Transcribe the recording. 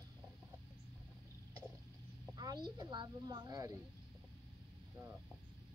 I even love a monster. Addie, stop.